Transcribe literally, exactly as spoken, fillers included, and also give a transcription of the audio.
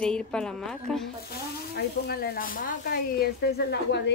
De ir para la hamaca. Ahí póngale la hamaca y este es el agua de.